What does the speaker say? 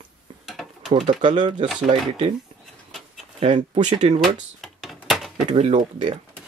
For the color, just slide it in and push it inwards. It will lock there.